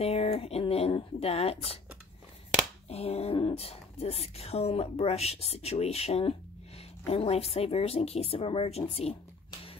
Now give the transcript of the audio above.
There, and then that, and this comb brush situation, and lifesavers in case of emergency.